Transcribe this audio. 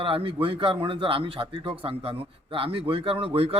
आमी गोंयकार म्हणून जर आमी छाती ठोक सांगता न्हू, तर आमी गोंयकार म्हणून गोंयकार.